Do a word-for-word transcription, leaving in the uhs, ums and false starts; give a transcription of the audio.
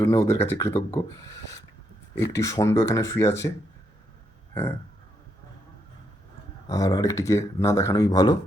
জন্য ওদের কাছে কৃতজ্ঞ। একটি ষণ্ড এখানে শুয়ে আছে, হ্যাঁ, আর আরেকটিকে না দেখানোই ভালো।